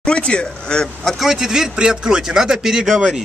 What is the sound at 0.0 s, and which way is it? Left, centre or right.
Speech, centre.